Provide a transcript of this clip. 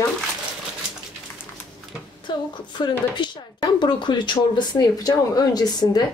Tavuk fırında pişerken brokoli çorbasını yapacağım ama öncesinde